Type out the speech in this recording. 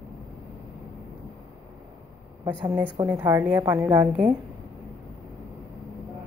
बस हमने इसको निथार लिया पानी डाल के।